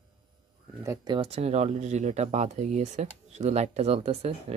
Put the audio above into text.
দেখতে পাচ্ছেন এটা অলরেডি রিলেটা বাদ হয়ে গিয়েছে, শুধু লাইটটা জ্বলতেছে।